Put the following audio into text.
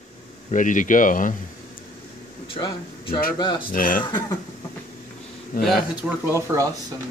Ready to go, huh? We try our best. Yeah. Yeah, it's worked well for us, and